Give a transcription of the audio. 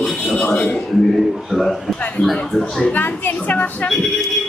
ഗാന്ധി ജനിച്ച വർഷം?